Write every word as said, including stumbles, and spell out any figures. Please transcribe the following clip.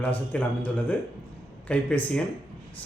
விலாசத்தில் அமைந்துள்ளது. கைபேசி எண்.